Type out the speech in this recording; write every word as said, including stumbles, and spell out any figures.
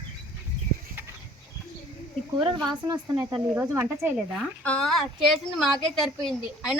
ఈ కూరలు వాసన వస్తున్నాయి తల్లి, ఈరోజు వంట చేయలేదా? ఆ, చేసింది మాకే సరిపోయింది. అయినా.